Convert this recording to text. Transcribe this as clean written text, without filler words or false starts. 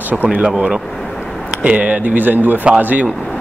Con il lavoro. È divisa in due fasi.